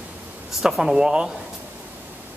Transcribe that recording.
Stuff on the wall.